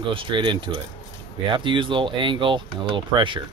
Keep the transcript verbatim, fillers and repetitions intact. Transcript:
Go straight into it. We have to use a little angle and a little pressure.